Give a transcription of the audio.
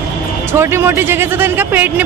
छोटी मोटी जगह से तो इनका पेट नहीं।